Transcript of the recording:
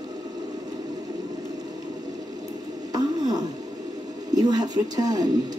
Ah, you have returned.